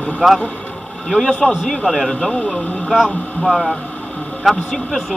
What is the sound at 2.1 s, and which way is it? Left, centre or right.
Speech, centre.